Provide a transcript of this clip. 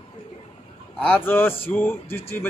आज शिवजीची.